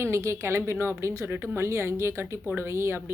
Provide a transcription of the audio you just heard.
இன்றைக்கே கிளம்பிடணும் அப்படின்னு சொல்லிட்டு மல்லி அங்கேயே கட்டி போடுவை.